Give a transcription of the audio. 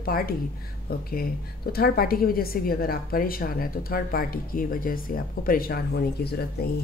Party, okay, तो third party की वजह से भी अगर आप परेशान हैं तो थर्ड पार्टी की वजह से आपको परेशान होने की ज़रूरत नहीं।